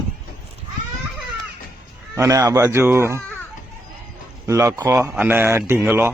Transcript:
અને આ બાજુ લખો અને ઢીંગલો.